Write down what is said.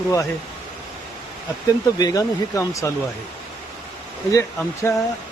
सुरू आहे. अत्यंत वेगानं हे काम चालू आहे. म्हणजे आमच्या